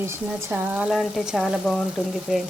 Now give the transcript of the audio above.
చేసినా చాలా అంటే చాలా బాగుంటుంది ఫ్రెండ్స్.